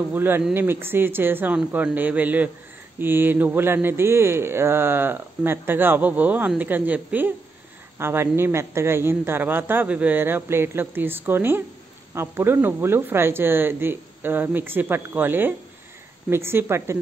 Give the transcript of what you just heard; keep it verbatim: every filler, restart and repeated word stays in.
నువ్వులు అన్నీ మిక్సీ చేసాం అనుకోండి, వెల్లు ఈ నువ్వులు అనేది మెత్తగా అవ్వవు. అందుకని చెప్పి అవన్నీ మెత్తగా అయిన తర్వాత అవి వేరే ప్లేట్లోకి తీసుకొని అప్పుడు నువ్వులు ఫ్రై చే మిక్సీ పట్టుకోవాలి. మిక్సీ పట్టిన.